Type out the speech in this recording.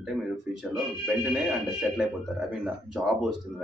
మీరు ఫ్యూచర్లో వెంటనే అండ్ సెటిల్ అయిపోతారు. I mean job వస్తుంది.